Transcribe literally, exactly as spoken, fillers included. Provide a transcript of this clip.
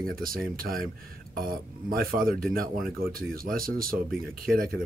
At the same time. Uh, my father did not want to go to these lessons, so being a kid, I could